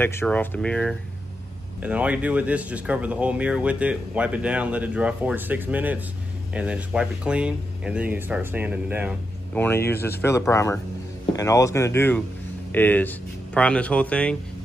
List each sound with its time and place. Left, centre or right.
0.0 s speech: centre